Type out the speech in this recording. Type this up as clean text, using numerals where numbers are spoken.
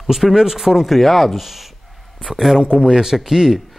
Os primeiros que foram criados eram como esse aqui.